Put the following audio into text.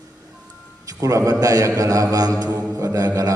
Kikulu abadde ayagala abantu, abadde ayagala.